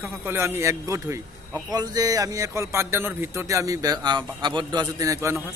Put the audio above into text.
শিক্ষকসকলে আমি একগোট হৈ অকল যে আমি অকল পাঠদানৰ ভিতৰতে আমি আবদ্ধ আছোঁ তেনেকুৱা নহয়।